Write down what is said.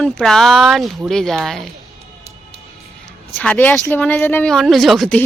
প্রাণ ভরে যায়। ছাদে আসলে মনে হয় যেন আমি অন্য জগতে।